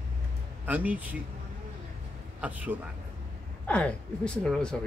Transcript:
Amici a suonare. Ah, questo non lo so.